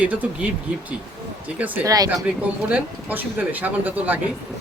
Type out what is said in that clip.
এটা তো গিফটই, ঠিক আছে? আপনি কম্পোনেন্ট অসুবিধা নেই, সাবানটা তো লাগেই।